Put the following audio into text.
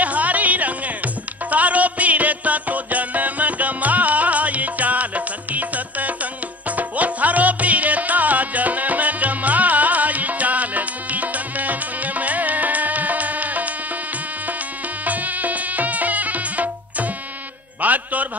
हरि रंग, थारो बिरथा तो जन्म गमाई, चाल सखी सतसंग। ओ थारो बिरथा जन्म गमाई, चाल सखी सतसंग में। भक्त और।